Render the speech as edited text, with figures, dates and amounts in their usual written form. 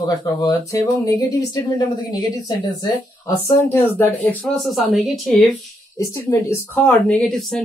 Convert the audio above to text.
প্রকাশ করা হচ্ছে। এবং নেগেটিভ স্টেটমেন্ট আমরা দেখি নেগেটিভ সেন্টেন্সে, a sentence that expresses a negative statement is called negative.